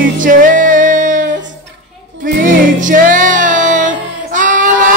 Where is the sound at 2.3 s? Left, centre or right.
Right.